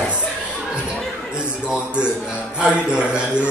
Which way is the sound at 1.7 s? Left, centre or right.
Centre.